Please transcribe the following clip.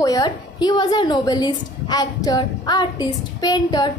Poet, he was a novelist, actor, artist, painter,